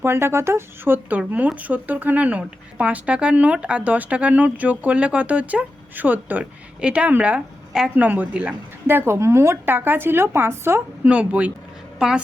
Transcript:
ফলটা কত? 70। মোট 70খানা নোট। 5 টাকার নোট আর 10 টাকার নোট যোগ করলে কত হচ্ছে? 70। এটা আমরা 1 নম্বর দিলাম। দেখো, মোট টাকা ছিল 590। 5।